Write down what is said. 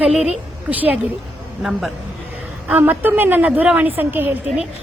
ಕಲೀರಿ, ಖುಷಿಯಾಗಿರಿ. ನಂಬರ್. ಮತ್ತೊಮ್ಮೆ ನನ್ನ ದೂರವಾಣಿ ಸಂಖ್ಯೆ ಹೇಳ್ತೀನಿ.